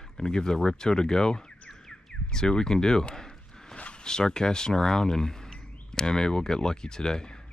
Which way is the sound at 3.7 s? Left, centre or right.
Left.